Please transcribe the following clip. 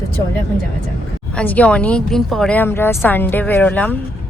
তো চলো এখন যাওয়া যাক। আজকে অনেক দিন পরে আমরা সানডে বেরোলাম।